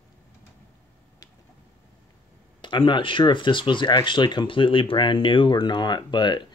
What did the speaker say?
I'm not sure if this was actually completely brand new or not, but